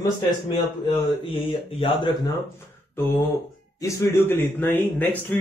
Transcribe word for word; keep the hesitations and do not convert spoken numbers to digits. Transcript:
Test में आप ये याद रखना। तो इस वीडियो के लिए इतना ही। नेक्स्ट।